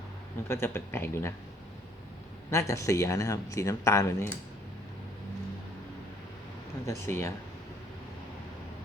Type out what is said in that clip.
มันก็จะแปลกๆอยู่นะ น่าจะเสียนะครับ สีน้ำตาลแบบนี้ น่าจะเสีย